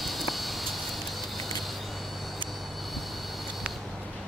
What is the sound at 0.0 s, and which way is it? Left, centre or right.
Vehicle, centre.